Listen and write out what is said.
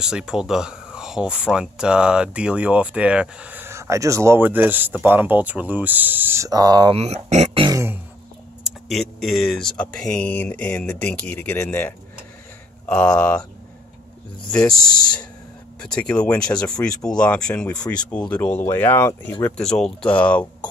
Obviously pulled the whole front dealie off there. I just lowered this. The bottom bolts were loose. It is a pain in the dinky to get in there. This particular winch has a free spool option. We free spooled it all the way out. He ripped his old